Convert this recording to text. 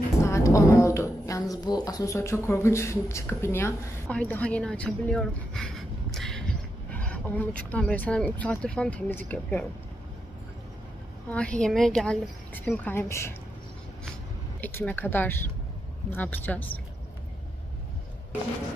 Saat 10 oldu. Yalnız bu asansör çok korkunç çıkıp iniyor. Ay, daha yeni açabiliyorum. 10.30'dan beri sanırım 3 saattir falan temizlik yapıyorum. Ay, yemeğe geldim. Tipim kaymış. Ekim'e kadar ne yapacağız?